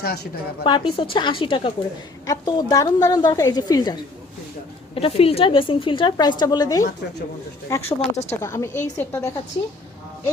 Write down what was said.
80 টাকা। Per piece হচ্ছে 80 টাকা করে। এত দারুণ দারুণ দরকার। এই যে ফিল্টার, এটা filter, basin filter. প্রাইসটা বলে দেই। মাত্র 150 টাকা। 150 টাকা। আমি এই সেটটা দেখাচ্ছি।